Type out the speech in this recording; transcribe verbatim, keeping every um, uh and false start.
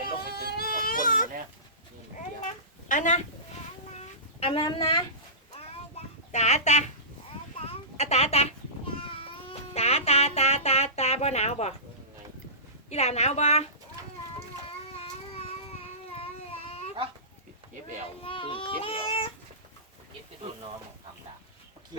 ลงไปตึกคนมาแล้ว อันนะ อาบน้ำนะ ตาตา อะตาตา ตาตาตาตาตาบ่หนาวบ่ อีหลาหนาวบ่ เจ็บเอวเจ็บเอว เจ็บจะโดนน้องของทำดา